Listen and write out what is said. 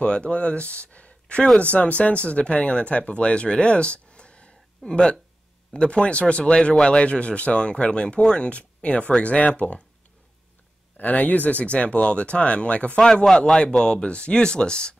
Well, that's true in some senses, depending on the type of laser it is, but the point source of laser, why lasers are so incredibly important, you know, for example, and I use this example all the time, like a 5-watt light bulb is useless.